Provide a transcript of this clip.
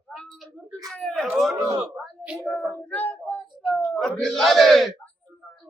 వర్ధిల్లాలి.